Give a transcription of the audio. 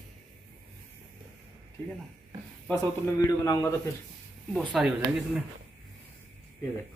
ठीक है ना। बस वो तो मैं वीडियो बनाऊंगा तो फिर बहुत सारी हो जाएंगी इसमें। ये देखो।